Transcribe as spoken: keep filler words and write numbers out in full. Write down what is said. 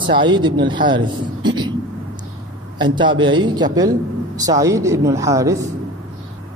Saïd ibn al-Harith. Un tabi'i qui appelle Saïd ibn al-Harith.